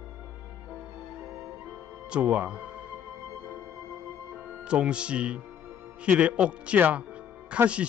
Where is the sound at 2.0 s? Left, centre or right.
Centre.